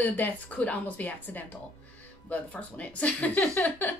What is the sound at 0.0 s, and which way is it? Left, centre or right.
A woman's voice, left.